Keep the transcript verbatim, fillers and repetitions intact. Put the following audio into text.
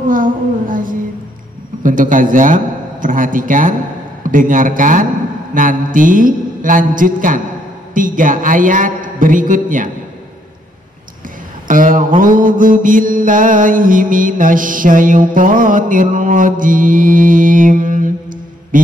Allahul azim. Untuk Kazam, perhatikan, dengarkan, nanti lanjutkan tiga ayat berikutnya. A'udzu billahi minasyaitonir rajim.